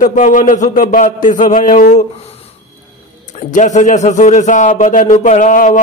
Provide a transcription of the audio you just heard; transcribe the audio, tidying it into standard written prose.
पवन सुत 32 भयउ। जस जस सुरसा बदनु पढ़ावा।